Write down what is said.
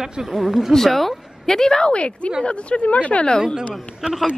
Zo? Ja, die wou ik. Die met die marshmallow.